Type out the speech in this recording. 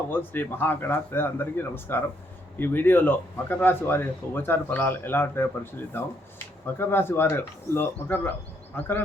ఓం శ్రీ మహాగణాధిపతి. అందరికీ నమస్కారం. ఈ వీడియోలో మకర రాశి వారి యొక్క గోచార ఫలాలు ఎలా ఉంటాయో పరిశీలిద్దాం. మకర రాశి వారిలో మకర